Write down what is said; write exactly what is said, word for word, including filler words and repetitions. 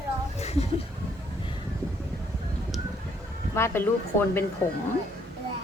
วาดเป็นรูปคนเป็นผม